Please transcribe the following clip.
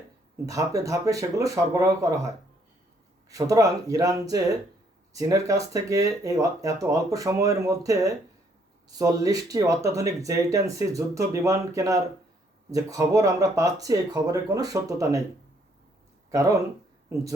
ধাপে ধাপে সেগুলো সরবরাহ করা হয়। সুতরাং ইরান যে চীনের কাছ থেকে এই এত অল্প সময়ের মধ্যে 40টি অত্যাধুনিক J-10C যুদ্ধ বিমান কেনার যে খবর আমরা পাচ্ছি, এই খবরের কোনো সত্যতা নেই। কারণ